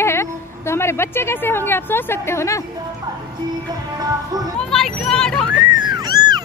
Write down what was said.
है तो हमारे बच्चे कैसे होंगे आप सोच सकते हो ना। Oh my God!